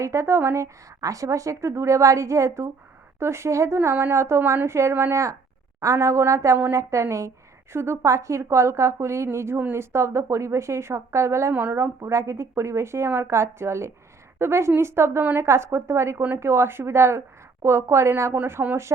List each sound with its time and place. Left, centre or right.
0.0 s a woman's voice: right
3.8 s a woman's voice: right
5.8 s a woman's voice: right
11.5 s speech: right
11.8 s a woman's voice: right